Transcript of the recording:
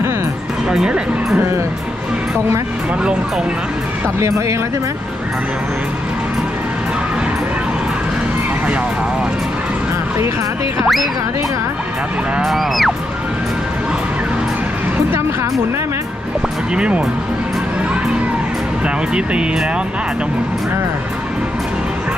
ก็อย่างเงี้ยแหละ เออ ตรงไหม มันลงตรงนะ ตัดเหลี่ยมเราเองแล้วใช่ไหม ทำเองเองต้องเขย่าเขาอ่ะ ตีขาตีขาตีขาตีขา ตีแล้วตีแล้ว คุณจำขาหมุนได้ไหม เมื่อกี้ไม่หมุน แต่เมื่อกี้ตีแล้วน่าจะหมุน เออ